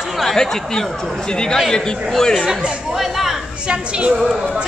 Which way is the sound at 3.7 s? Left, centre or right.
Right.